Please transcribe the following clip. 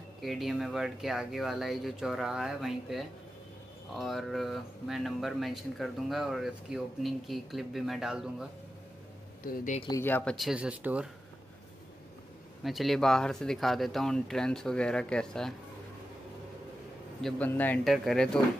KDMA world के आगे वाला ही जो चौराहा है वहीं पे है। और मैं नंबर मेंशन कर दूंगा और इसकी ओपनिंग की क्लिप भी मैं डाल दूंगा, तो देख लीजिए आप अच्छे से स्टोर। मैं चलिए बाहर से दिखा देता हूँ एंट्रेंस वगैरह कैसा है, जब बंदा एंटर करे तो।